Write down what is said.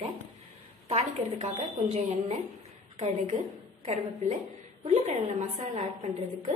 தாளிக்கிறதுக்காக கொஞ்சம் எண்ணெய், கடுகு, கருவேப்பிலை, உருளைக்கிழங்குல மசாலா ஆட் பண்ணுறதுக்கு.